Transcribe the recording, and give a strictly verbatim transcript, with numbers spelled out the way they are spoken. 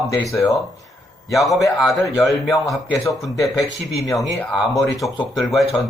있어요. 야곱의 아들 열 명 합계해서 군대 백십이 명이 아모리 족속들과의 전.